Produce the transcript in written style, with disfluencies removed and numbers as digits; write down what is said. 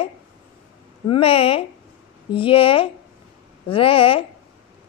म, य, र।